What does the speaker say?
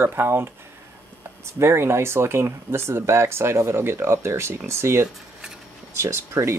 A pound. It's very nice looking. This is the back side of it. I'll get up there so you can see it. It's just pretty